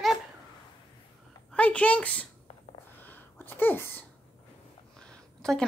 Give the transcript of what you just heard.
Hi, Jinx. What's this? It's like an